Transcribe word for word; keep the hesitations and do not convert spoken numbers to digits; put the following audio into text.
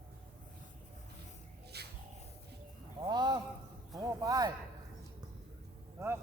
พร้อมโอ้ไป ครับ